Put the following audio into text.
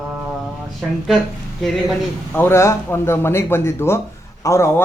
ಶಂಕರ್ ಕೆರೆಮನಿ ಅವರ ಒಂದು ಮನೆಗೆ ಬಂದಿದ್ದು. ಅವ್ರು.